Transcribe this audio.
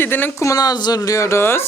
Kedinin kumunu hazırlıyoruz.